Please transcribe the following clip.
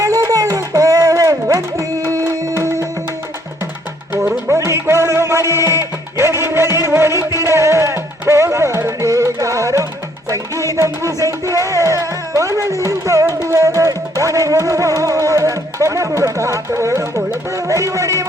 கோலம் ஒன்று. ஒரு மணிக்கு ஒரு மணி எதிரெதிர் ஒலித்திட ஓங்காரம் ஏகாரம் சங்கீதம் இசைத்திட வானொலியில் தோன்றியது தனை ஒரு வாரம் வண்ணமுகம் காத்த ஒரு குழந்தை. ஒளி.